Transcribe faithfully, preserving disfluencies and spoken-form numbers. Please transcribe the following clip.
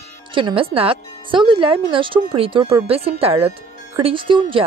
Që në mesnatë solli lajmin e shumëpritur për besimtarët: Krishti u ngjall.